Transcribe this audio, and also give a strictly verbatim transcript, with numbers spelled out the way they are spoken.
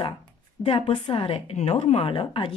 De apăsare normală, adică